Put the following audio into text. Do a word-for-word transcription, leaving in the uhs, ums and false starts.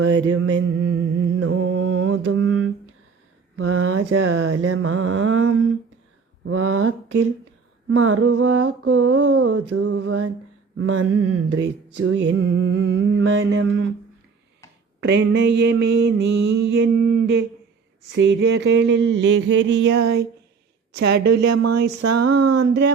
വരുമെന്നോതും വാചാലമാം വാക്കിൽ മറുവാക്കോതുവാൻ മന്ത്രിച്ചു എൻ മനം. പ്രണയമേ, നീ എന്റെ സിരകളിൽ ലഹരിയായി ചടുലമായി സാന്ദ്ര.